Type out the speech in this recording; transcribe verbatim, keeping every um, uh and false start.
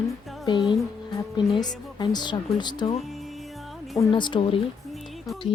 Pain, happiness and స్ట్రగుల్స్తో ఉన్న story.